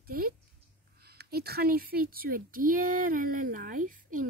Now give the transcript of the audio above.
Het, gaan die vet so deur hulle lyf en